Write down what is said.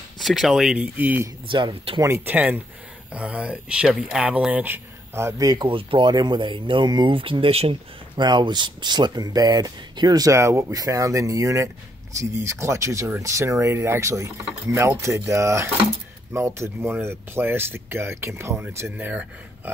6L80E is out of 2010 Chevy Avalanche. Vehicle was brought in with a no move condition. Well, it was slipping bad. Here's what we found in the unit. See, these clutches are incinerated, actually melted one of the plastic components in there.